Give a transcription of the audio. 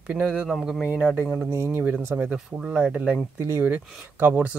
പിന്നെ ഇത് നമുക്ക് മെയിനായിട്ട് ഇങ്ങോട്ട് നീങ്ങി വരുന്ന സമയത്ത് ഫുള്ളായിട്ട് ലെങ്ത്തിലി ഒരു കബോർഡ്.